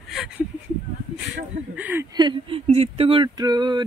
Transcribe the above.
ଜିତୁକୁ।